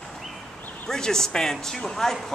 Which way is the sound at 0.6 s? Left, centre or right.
Left.